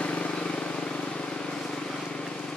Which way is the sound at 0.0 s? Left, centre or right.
Left.